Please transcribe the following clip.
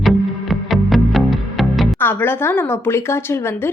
அவ்வளோதான், நம்ம புளிக்காய்ச்சல் வந்து